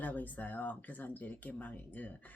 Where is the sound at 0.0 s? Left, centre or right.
Left.